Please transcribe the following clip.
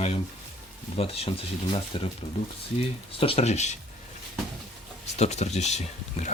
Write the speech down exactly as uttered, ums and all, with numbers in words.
Mają dwa tysiące siedemnasty rok produkcji. sto czterdzieści. sto czterdzieści gramów.